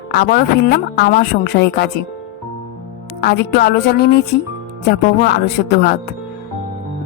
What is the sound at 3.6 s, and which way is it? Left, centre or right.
Speech, centre.